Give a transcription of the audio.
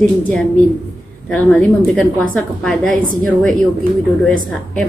Jamin. Dalam hal ini memberikan kuasa kepada Insinyur W. Yogi Widodo SHM.